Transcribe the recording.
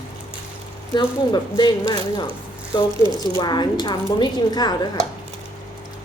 เนื้อกุ้งแบบเด้งมากพี่น้อง โตกุ้งสิหวานฉ่ำ บ่มีกลิ่นคาวเด้อค่ะ